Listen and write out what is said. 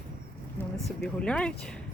Вони собі гуляють.